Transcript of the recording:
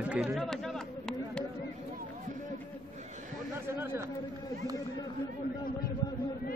के लिए।